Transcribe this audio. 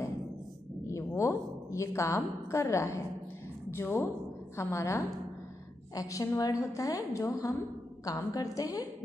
ये वो ये काम कर रहा है, जो हमारा एक्शन वर्ड होता है, जो हम काम करते हैं।